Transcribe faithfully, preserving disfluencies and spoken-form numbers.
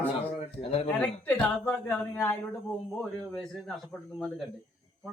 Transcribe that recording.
Correct കടപ്പുറത്ത് ഇറങ്ങി അതിലോട്ട് പോകുമ്പോൾ ഒരു വേസ്റ്റ് നഷ്ടപ്പെട്ടു കണ്ട്.